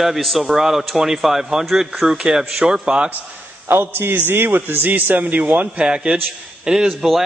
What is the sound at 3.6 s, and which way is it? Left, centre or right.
Speech, right.